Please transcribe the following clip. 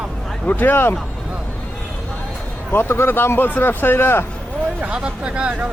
গুটি আম কত করে দাম বলছে ব্যবসায়ীরা? ওই 1000 টাকা, 1100।